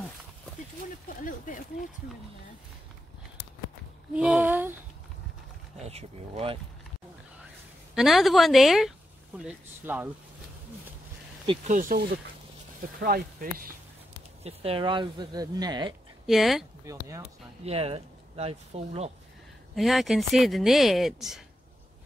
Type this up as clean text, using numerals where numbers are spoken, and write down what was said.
Did you want to put a little bit of water in there? Yeah. That should be alright. Another one there? Pull it slow. Because all the crayfish, if they're over the net, Can be on the outside. Yeah, they fall off. Yeah, I can see the net.